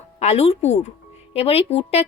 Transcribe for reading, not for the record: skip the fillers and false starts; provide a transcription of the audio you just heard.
আলুর পুর। এবার এই পুরটা।